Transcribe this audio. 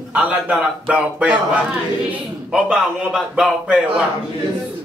Alágbára, gba ọpẹ́ wa. Ọba àwọn ọba, gba ọpẹ́ wa.